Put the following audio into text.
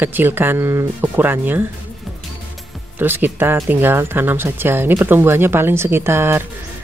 Kecilkan ukurannya. Terus kita tinggal tanam saja. Ini pertumbuhannya paling sekitar